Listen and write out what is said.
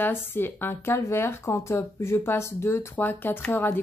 Là, c'est un calvaire quand je passe 2, 3, 4 heures à